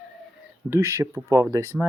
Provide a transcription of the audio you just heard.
Дужче попав, десь.